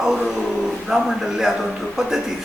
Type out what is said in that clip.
ಅವರು ಬ್ರಾಹ್ಮಣರಲ್ಲಿ ಅದೊಂದು ಪದ್ಧತಿ.